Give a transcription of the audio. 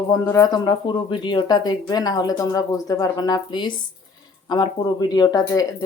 বন্ধুরা, তোমরা পুরো ভিডিওটা দেখবে, না হলে তোমরা বুঝতে পারবে না। প্লিজ আমার পুরো ভিডিওটা।